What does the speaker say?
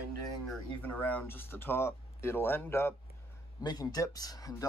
Or even around just the top, it'll end up making dips and